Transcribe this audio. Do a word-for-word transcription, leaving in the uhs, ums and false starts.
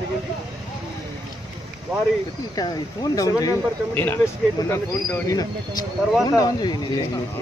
జరిగింది. వారి seven member committee investigative committee తర్వాత.